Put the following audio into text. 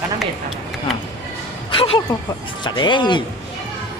กันน้ำเบ็ดครับ สัตว์เอ้ย